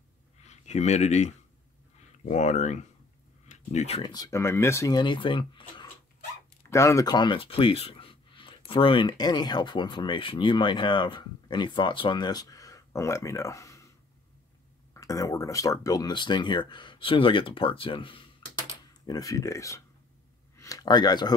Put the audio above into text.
Humidity, watering, nutrients. Am I missing anything? Down in the comments, please throw in any helpful information you might have, any thoughts on this, and let me know. And then we're going to start building this thing here as soon as I get the parts in a few days. All right, guys, I hope